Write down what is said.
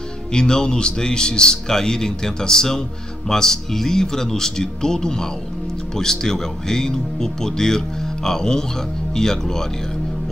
E não nos deixes cair em tentação, mas livra-nos de todo o mal, pois teu é o reino, o poder, a honra e a glória.